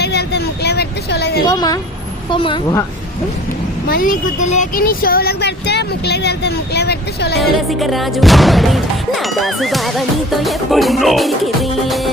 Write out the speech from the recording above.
వెళ్తే ముక్కులో పెడితే షోలో పోమా పోమా. మళ్ళీ గుద్దులేకి నీ షోలకు పెడితే ముక్కులోకి వెళ్తే, ముక్కులో పెడితే షోలో. రసిక రాజు మరి నా దాసు బావ నీతో ఎప్పుడు కిరికిరి.